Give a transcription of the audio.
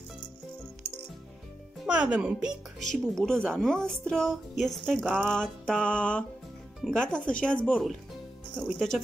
Mai avem un pic și buburoza noastră este gata. Gata să-și ia zborul. Că uite ce